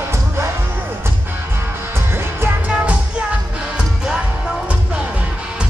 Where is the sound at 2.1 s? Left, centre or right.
Right.